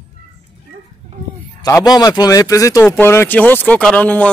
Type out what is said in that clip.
Tá bom, mas pelo menos representou. O porão aqui enroscou, o cara não.